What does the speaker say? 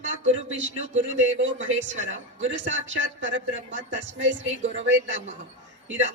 గురు విష్ణు గురుదేవో మహేశ్వర గురు సాక్షాత్ పరబ్రహ్మ తస్మై శ్రీ గురవే నమః. ఇది.